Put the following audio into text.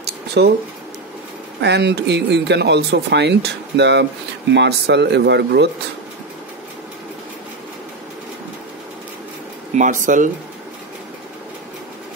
So, and you can also find the Marshall Evergrowth, Marshall